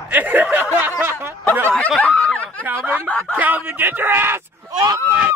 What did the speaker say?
No. Calvin, Calvin, get your ass off my